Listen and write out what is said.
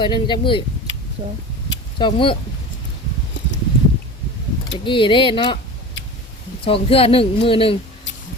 หนึ่งจักมือ สอง สองมือ ตะกี้เด้เนาะ สองเทื่อหนึ่งมือหนึ่ง